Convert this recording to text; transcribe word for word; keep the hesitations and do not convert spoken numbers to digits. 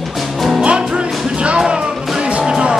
Andre Kujawa on the bass guitar.